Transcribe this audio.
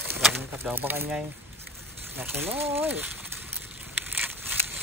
ดอกนึงครับ ดอกบักใหญ่ ดอกน้อยๆ